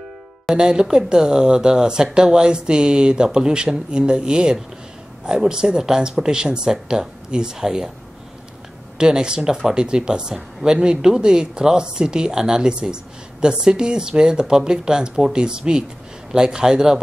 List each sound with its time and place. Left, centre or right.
0.6 s speech: centre
8.9 s speech: centre